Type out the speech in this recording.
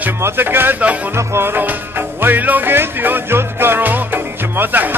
Çima dike da xwe nexwaro, weylo gediyo cotkaro. Çima.